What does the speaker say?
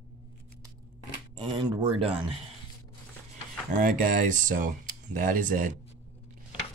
And we're done. Alright guys, so that is it.